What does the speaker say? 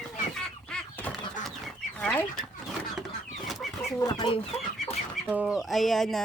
Ay? Basura kayo. So, ayan na.